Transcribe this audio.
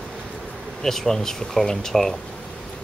This one's for Colin Tarr.